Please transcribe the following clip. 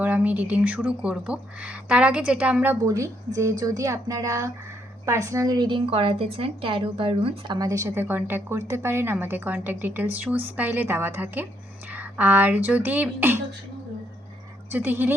আমি রিডিং শুরু করব। তার আগে যেটা আমরা বলি যে যদি আপনারা পার্সোনাল রিডিং করাতে চান, ট্যারো বা রুনস, আমাদের সাথে কন্ট্যাক্ট করতে পারেন। আমাদের contact details choose পাইলে দেওয়া থাকে। আর যদি হিলিং